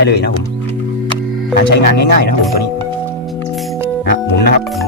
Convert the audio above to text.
เลยนะครับผม การใช้งานง่ายๆนะครับผมตัวนี้ นะหมุนนะครับหมุน